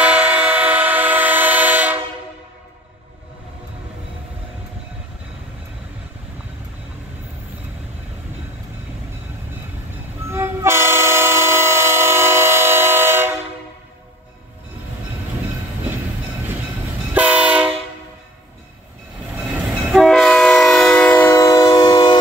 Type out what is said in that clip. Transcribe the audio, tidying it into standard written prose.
(no speech)